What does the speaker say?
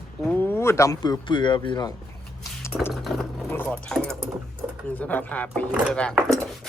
อู้ดำเปื่อๆพี่น้อง มันขอบทั้งครับ มีสภาพ5 ปีเลยละ